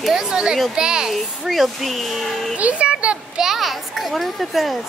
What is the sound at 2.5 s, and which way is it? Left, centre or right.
Speech, right.